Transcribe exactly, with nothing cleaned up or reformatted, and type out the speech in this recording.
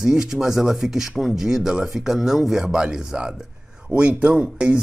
Existe, mas ela fica escondida, ela fica não verbalizada. Ou então,